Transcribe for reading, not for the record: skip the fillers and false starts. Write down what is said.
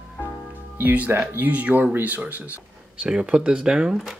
Use that. Use your resources. So you'll put this down.